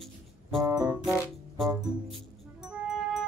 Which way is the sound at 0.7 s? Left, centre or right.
Centre.